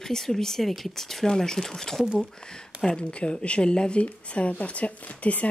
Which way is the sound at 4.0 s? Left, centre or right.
Left.